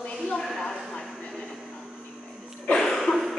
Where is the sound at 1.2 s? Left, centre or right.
Left.